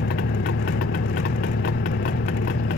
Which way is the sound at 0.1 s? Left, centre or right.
Left.